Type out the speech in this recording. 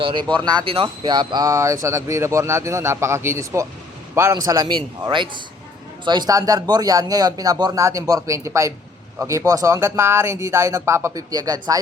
So, rebore natin, no? Kaya, sa nagre-rebore natin, no? Napakakinis po. Parang salamin, alright? So, standard bore yan. Ngayon, pinabore natin bore 25. Okay po. So, hanggat maaari, hindi tayo nagpapa 50 agad. Sayang.